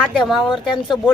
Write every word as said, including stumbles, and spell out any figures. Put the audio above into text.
माध्यमावर त्यांचं बोल.